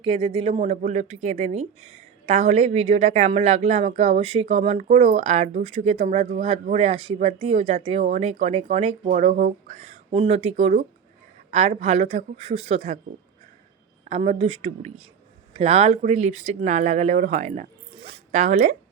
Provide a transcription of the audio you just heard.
কেঁদে দিল, মনে পড়লো একটু কেঁদে নিই। তাহলে ভিডিওটা কেমন লাগলো আমাকে অবশ্যই কমেন্ট করো। আর দুষ্টুকে তোমরা দুহাত ভরে আশীর্বাদ দিও, যাতে ও অনেক অনেক অনেক বড় হোক, উন্নতি করুক আর ভালো থাকুক, সুস্থ থাকুক। আমার দুষ্টু বুড়ি লাল করে লিপস্টিক না লাগালে ওর হয় না। তাহলে।